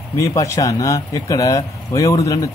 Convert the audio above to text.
మీ పక్షాన ఇక్కడ వయోవృద్ధులంటే.